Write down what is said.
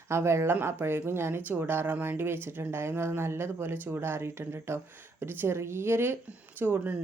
ആ വെള്ളം അപ്പോഴേക്കും ഞാൻ ചൂടാറാൻ വേണ്ടി വെച്ചിട്ടുണ്ടായിരുന്നു. അത് നല്ലതുപോലെ ചൂടാറിയിട്ടുണ്ട് കേട്ടോ. ഒരു ചെറിയൊരു ചൂടുണ്ട്.